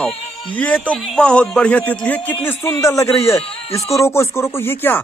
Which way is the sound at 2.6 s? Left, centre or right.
Left.